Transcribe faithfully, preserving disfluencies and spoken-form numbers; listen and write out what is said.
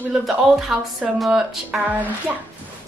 We love the old house so much, and yeah.